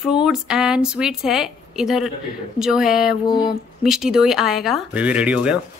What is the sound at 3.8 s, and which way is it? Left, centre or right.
Speech, centre.